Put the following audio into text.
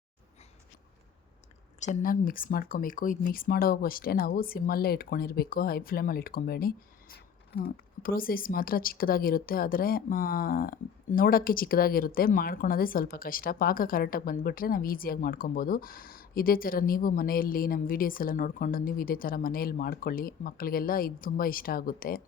ಚೆನ್ನಾಗಿ ಮಿಕ್ಸ್ ಮಾಡ್ಕೊಬೇಕು. ಇದು ಮಿಕ್ಸ್ ಮಾಡೋವಾಗೂ ಅಷ್ಟೇ ನಾವು ಸಿಮ್ಮಲ್ಲೇ ಇಟ್ಕೊಂಡಿರಬೇಕು, ಹೈ ಫ್ಲೇಮಲ್ಲಿ ಇಟ್ಕೊಬೇಡಿ. ಪ್ರೋಸೆಸ್ ಮಾತ್ರ ಚಿಕ್ಕದಾಗಿರುತ್ತೆ, ಆದರೆ ನೋಡೋಕ್ಕೆ ಚಿಕ್ಕದಾಗಿರುತ್ತೆ, ಮಾಡ್ಕೊಳೋದೇ ಸ್ವಲ್ಪ ಕಷ್ಟ. ಪಾಕ ಕರೆಕ್ಟಾಗಿ ಬಂದುಬಿಟ್ರೆ ನಾವು ಈಸಿಯಾಗಿ ಮಾಡ್ಕೊಬೋದು. ಇದೇ ಥರ ನೀವು ಮನೆಯಲ್ಲಿ ನಮ್ಮ ವೀಡಿಯೋಸ್ ಎಲ್ಲ ನೋಡಿಕೊಂಡು ನೀವು ಇದೇ ಥರ ಮನೆಯಲ್ಲಿ ಮಾಡ್ಕೊಳ್ಳಿ, ಮಕ್ಕಳಿಗೆಲ್ಲ ಇದು ತುಂಬ ಇಷ್ಟ ಆಗುತ್ತೆ.